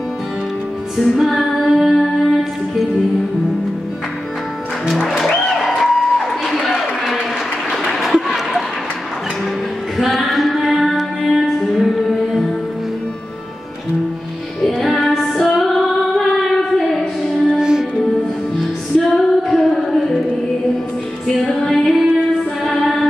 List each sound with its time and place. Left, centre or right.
0.9 s music: centre
5.5 s music: centre
6.4 s a sound: centre
9.9 s music: centre
14.7 s music: centre
15.5 s female singing: centre
17.0 s music: centre
18.9 s female singing: centre
21.5 s music: centre